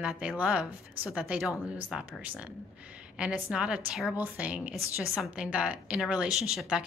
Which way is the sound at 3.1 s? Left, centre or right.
Centre.